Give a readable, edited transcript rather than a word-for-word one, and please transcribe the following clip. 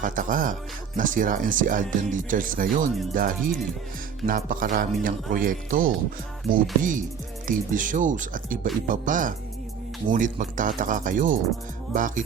Kataka na sirain si Alden Richards ngayon dahil napakarami niyang proyekto, movie, TV shows at iba-iba pa. Ngunit magtataka kayo, bakit